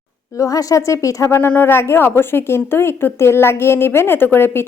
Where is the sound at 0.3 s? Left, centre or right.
Left.